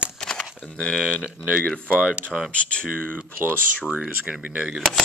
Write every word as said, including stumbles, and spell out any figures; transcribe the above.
And then negative five times two plus three is going to be negative